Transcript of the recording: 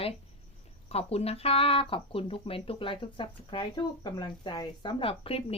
ขอบคุณนะคะ ขอบคุณทุกเมนต์ทุกไลค์ทุก Subscribe ทุกกำลังใจสำหรับคลิปนี้